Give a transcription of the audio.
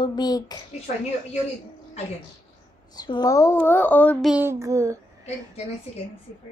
Big? Which one? You read again. Smaller or bigger? Can I see? Can I see first?